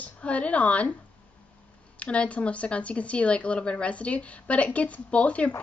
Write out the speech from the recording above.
Put it on, and I had some lipstick on so you can see like a little bit of residue, but it gets both your